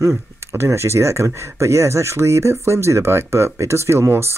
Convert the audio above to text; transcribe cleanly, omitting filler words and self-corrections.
I didn't actually see that coming. But yeah, it's actually a bit flimsy at the back, but it does feel more